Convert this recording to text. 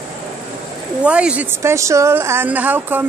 Why is it special and how come